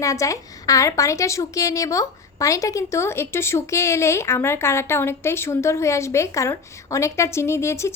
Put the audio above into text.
না যায়। আর পানিটা শুকিয়ে নেব। পানিটা কিন্তু একটু শুকিয়ে এলেই আমড়ার কালারটা অনেকটাই সুন্দর হয়ে আসবে, কারণ অনেকটা চিনি দিয়েছি।